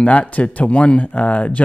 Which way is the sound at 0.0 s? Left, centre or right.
Left.